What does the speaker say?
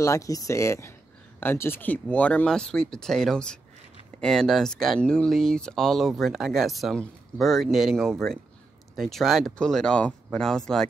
Like he said, I just keep watering my sweet potatoes, and it's got new leaves all over it. I got some bird netting over it. They tried to pull it off, but I was like,